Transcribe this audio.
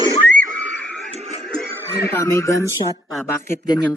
Yun pa, may gunshot pa. Bakit ganyan?